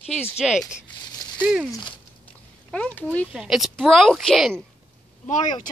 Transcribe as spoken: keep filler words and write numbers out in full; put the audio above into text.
He's Jake. Hmm. I don't believe that. It's broken! Mario.